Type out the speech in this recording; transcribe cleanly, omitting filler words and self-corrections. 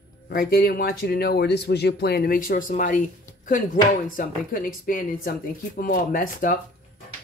Right? They didn't want you to know, or this was your plan to make sure somebody couldn't grow in something, couldn't expand in something, keep them all messed up.